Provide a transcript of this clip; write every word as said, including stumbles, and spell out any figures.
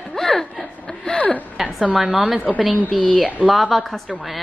Yeah, so my mom is opening the lava custard one.